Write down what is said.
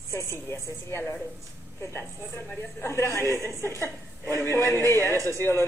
Cecilia Lorenzo. ¿Qué tal? Otra María Cecilia. Otra María Cecilia. Bueno, bienvenida. Buen día. María Cecilia.